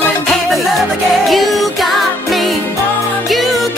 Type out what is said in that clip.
Hey, you got me. You.